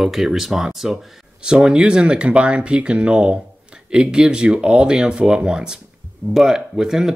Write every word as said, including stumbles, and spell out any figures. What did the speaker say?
Locate response. So, so when using the combined peak and null, it gives you all the info at once. But within the